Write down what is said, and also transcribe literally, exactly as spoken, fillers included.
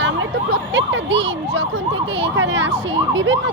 আমরা তো প্রত্যেকটা দিন যখন থেকে এখানে আসি বিভিন্ন।